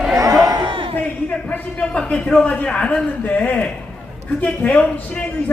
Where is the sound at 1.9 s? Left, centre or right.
Centre.